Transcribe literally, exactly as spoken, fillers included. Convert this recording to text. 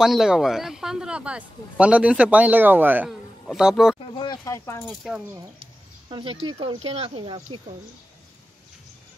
पानी लगा हुआ है? पंद्रह बाईस पंद्रह दिन से पानी लगा हुआ है। तो आप लोग भोरे खाइ पानी चलनी है, हमसे की करू, केना के जाउ, की करू।